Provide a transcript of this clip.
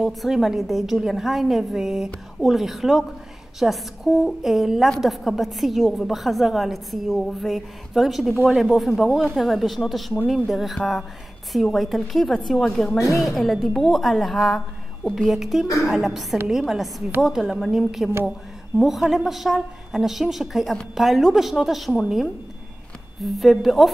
אוצרים על ידי ג'וליאן היינה ואולריך לוק, שעסקו לאו דווקא בציור ובחזרה לציור, ודברים שדיברו עליהם באופן ברור יותר בשנות ה-80 דרך הציור האיטלקי והציור הגרמני, אלא דיברו על האובייקטים, על הפסלים, על הסביבות, על אמנים כמו מוחה למשל, אנשים שפעלו בשנות ה-80 ובאופן